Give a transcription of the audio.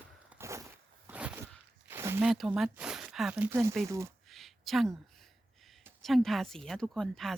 แม่โทมัสพาเพื่อนๆไปดู ช่างทาสีนะทุกคนทา